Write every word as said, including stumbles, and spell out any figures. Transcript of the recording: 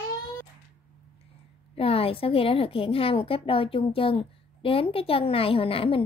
Rồi sau khi đã thực hiện hai mũi kép đôi chung chân, đến cái chân này hồi nãy mình.